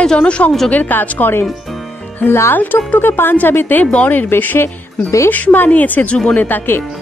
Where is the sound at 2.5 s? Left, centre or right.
Left.